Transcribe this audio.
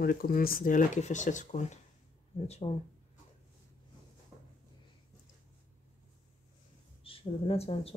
نوريكم النص ديالها كيفاش تكون. هانتوما شوفوا البنات، هانتوما.